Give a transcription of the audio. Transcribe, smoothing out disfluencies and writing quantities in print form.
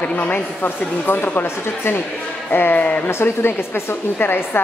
Per i momenti forse di incontro con le associazioni, una solitudine che spesso interessa.